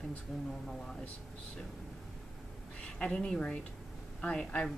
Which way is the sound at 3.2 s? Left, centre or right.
Centre.